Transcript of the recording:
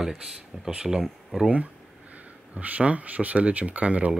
Alex. Dacă o să luăm room, așa, și o să alegem camera lui.